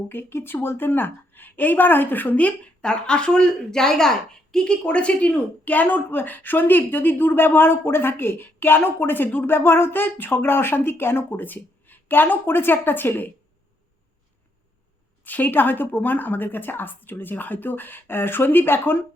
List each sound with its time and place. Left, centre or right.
0.1 s a woman's voice: left
2.8 s a woman's voice: centre; by 13.3 s left
15.2 s a woman's voice: left